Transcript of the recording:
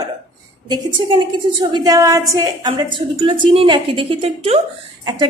দেখেছো এখানে কিছু ছবি দেওয়া আছে, আমরা ছবিগুলো চিনি নাকি? দেখি তো একটু। একটা।